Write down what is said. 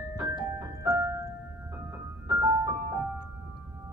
(no speech)